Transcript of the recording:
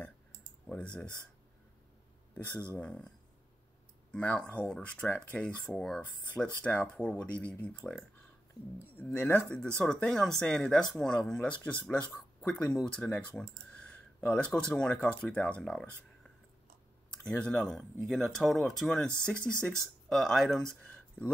What is this? This is a mount holder strap case for flip style portable DVD player. And that's the sort of thing I'm saying is that's one of them. Let's quickly move to the next one. Let's go to the one that costs $3,000. Here's another one. You get a total of 266 items.